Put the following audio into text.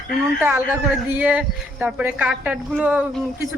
উনুনটা আলগা করে দিয়ে তারপরে কাঠ টাটগুলো কিছু।